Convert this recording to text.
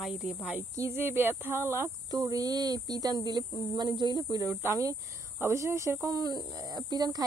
রে ভাই, কি যে ব্যথা লাগতো রে, পিটান দিলে মানে জইলে পড়ে উঠতো। আমি অবশ্যই সেরকম পিটান খাই।